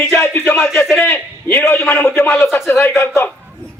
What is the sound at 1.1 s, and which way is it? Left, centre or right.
A man's voice, left.